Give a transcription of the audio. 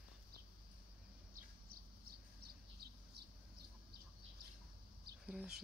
Хорошо.